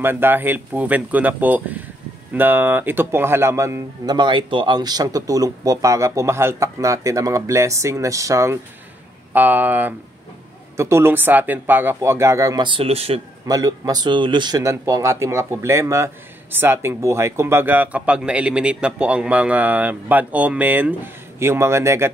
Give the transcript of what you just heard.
Dahil proven ko na po na ito pong halaman na mga ito ang siyang tutulong po para po mahaltak natin ang mga blessing na siyang tutulong sa atin para po agarang masolusyonan po ang ating mga problema sa ating buhay. Kumbaga, kapag na-eliminate na po ang mga bad omen, yung mga negative